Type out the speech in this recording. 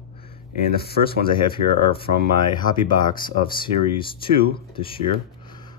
And the first ones I have here are from my hobby box of Series 2 this year.